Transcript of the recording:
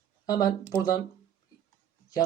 Hemen buradan.